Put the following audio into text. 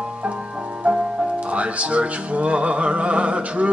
I search for a true.